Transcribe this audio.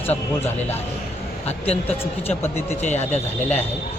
घोळ झालेला आहे. अत्यंत चुकीच्या पद्धतीच्या याद्या झालेल्या आहेत.